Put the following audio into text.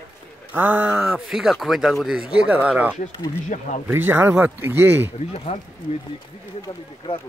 Α, φύγα κουβέντα τούτης, γε καθαρά. Ρίζη χάλφα. Ρίζη χάλφα, γε. Ρίζη χάλφ που διεκδίκησε τα μικρά.